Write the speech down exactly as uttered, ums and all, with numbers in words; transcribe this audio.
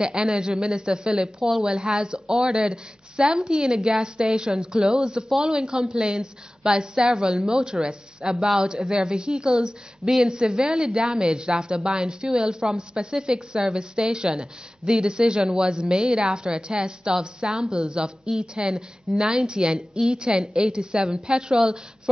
Energy Minister Philip Paulwell has ordered seventeen gas stations closed following complaints by several motorists about their vehicles being severely damaged after buying fuel from specific service station. The decision was made after a test of samples of E ten ninety and E ten eighty-seven petrol.